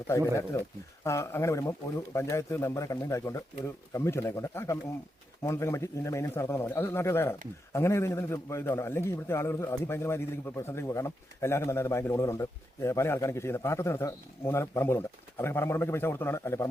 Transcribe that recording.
അങ്ങനെ വരുമ്പോൾ ഒരു പഞ്ചായത്ത് മെമ്പറെ കൺവീൻ ആയിക്കൊണ്ട് ഒരു കമ്മിറ്റി ഉണ്ടായിക്കൊണ്ട് ആ മോണിറ്ററിംഗ് കമ്മിറ്റി ഇതിന്റെ മെയിന്റനൻസ് നടത്തണമെന്ന് പറഞ്ഞു. അത് നാട്ടുകാർ തയ്യാറാണ്. അങ്ങനെ ചെയ്ത് കഴിഞ്ഞാൽ ഇതാണ്. അല്ലെങ്കിൽ ഇവിടുത്തെ ആളുകൾക്ക് അതിഭയങ്കരമായ രീതിയിലേക്ക് പ്രശ്നത്തിലേക്ക് പോകും. കാരണം എല്ലാവർക്കും നല്ല ബാങ്ക് ലോണുകളുണ്ട്. പല ആൾക്കാരും കൃഷി ചെയ്യുന്ന പാട്ടത്തിനടുത്ത മൂന്നാല് പറമ്പുകളുണ്ട്. അവർക്ക് പറമ്പുടമയ്ക്ക് പൈസ കൊടുത്തോണ്ടാണ്, അല്ലെ?